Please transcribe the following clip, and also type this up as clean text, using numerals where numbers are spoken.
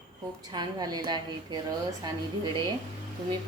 खूप छान झालेला आहे इथे रस आणि धिरडे. तुम्ही.